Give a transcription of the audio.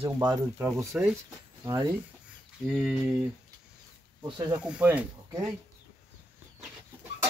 Um barulho para vocês aí e vocês acompanhem, ok?